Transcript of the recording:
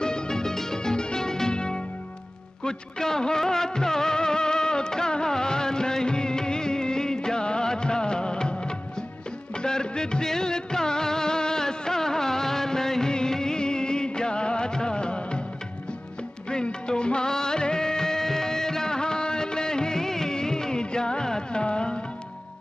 कुछ कहो तो कहा नहीं जाता, दर्द दिल का सहा नहीं जाता, बिन तुम्हारे रहा नहीं जाता।